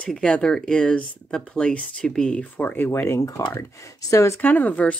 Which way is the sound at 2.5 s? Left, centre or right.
Left.